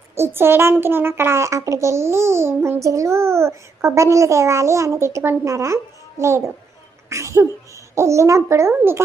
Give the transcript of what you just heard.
ఇది చేయడానికి నేను అక్కడికి వెళ్ళి ముంజులు కొబ్బరి నీళ్ళు తేవాలి అని తిట్టుకుంటున్నారా? లేదు, వెళ్ళినప్పుడు మీకు.